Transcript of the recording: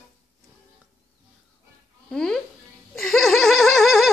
Hmm?